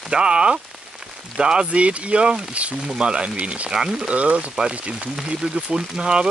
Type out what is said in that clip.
Da seht ihr, ich zoome mal ein wenig ran, sobald ich den Zoomhebel gefunden habe.